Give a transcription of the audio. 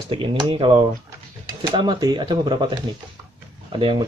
Stick ini kalau kita amati ada beberapa teknik. Ada yang